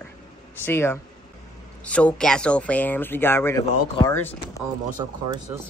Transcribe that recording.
See ya. So, Castle fams, we got rid of all cars. Almost, of course.